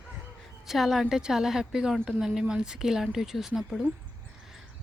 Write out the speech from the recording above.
చాలా అంటే చాలా హ్యాపీగా ఉంటుందండి మనసుకి ఇలాంటివి చూసినప్పుడు.